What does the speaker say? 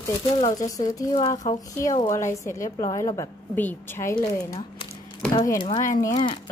แต่ที่เราจะซื้อที่ว่าเขาเคี่ยวอะไรเสร็จเรียบร้อยเราแบบบีบใช้เลยเนาะ เราเห็นว่าอันเนี้ย